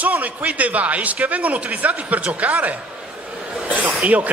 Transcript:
Sono quei device che vengono utilizzati per giocare. No, io.